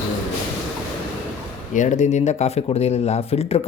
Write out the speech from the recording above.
2 ದಿನದಿಂದ coffee ಕುಡ್ದಿರಲಿಲ್ಲ, filter.